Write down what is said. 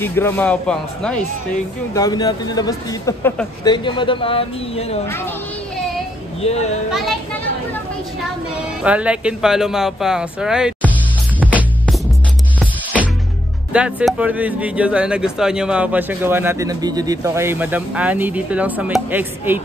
Gigra mga pangs. Nice, thank you. Ang dami natin nilabas dito. Thank you, Madam Annie. Ano? Yeah. Pa-like na lang po ng page namin. Like and follow mga pangs. Alright? That's it for this video. Sana nagustuhan niyo mga pangs yung gawa natin ng video dito kay Madam Annie dito lang sa may X8.